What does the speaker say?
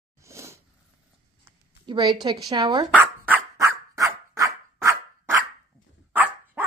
You ready to take a shower?